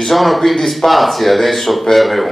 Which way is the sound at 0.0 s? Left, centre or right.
Centre.